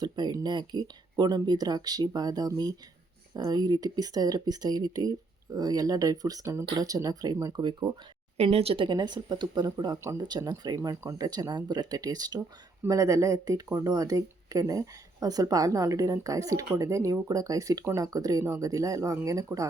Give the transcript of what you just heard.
ಸ್ವಲ್ಪ ಎಣ್ಣೆ ಹಾಕಿ ಗೋಡಂಬಿ, ದ್ರಾಕ್ಷಿ, ಬಾದಾಮಿ, ಈ ರೀತಿ ಪಿಸ್ತಾ ಇದ್ದರೆ ಪಿಸ್ತಾ, ಈ ರೀತಿ ಎಲ್ಲ ಡ್ರೈ ಫ್ರೂಟ್ಸ್ಗಳನ್ನು ಕೂಡ ಚೆನ್ನಾಗಿ ಫ್ರೈ ಮಾಡ್ಕೋಬೇಕು. ಎಣ್ಣೆ ಜೊತೆಗೇ ಸ್ವಲ್ಪ ತುಪ್ಪನೂ ಕೂಡ ಹಾಕ್ಕೊಂಡು ಚೆನ್ನಾಗಿ ಫ್ರೈ ಮಾಡಿಕೊಂಡ್ರೆ ಚೆನ್ನಾಗಿ ಬರುತ್ತೆ ಟೇಸ್ಟು. ಆಮೇಲೆ ಅದೆಲ್ಲ ಎತ್ತಿಟ್ಕೊಂಡು ಅದಕ್ಕೇ ಸ್ವಲ್ಪ ಹಾಲನ್ನ ಆಲ್ರೆಡಿ ನಾನು ಕಾಯಿಸಿಟ್ಕೊಂಡಿದ್ದೆ. ನೀವು ಕೂಡ ಕಾಯಿಸಿಟ್ಕೊಂಡು ಹಾಕಿದ್ರೆ ಏನೂ ಆಗೋದಿಲ್ಲ, ಎಲ್ಲ ಹಂಗೇನೆ ಕೂಡ.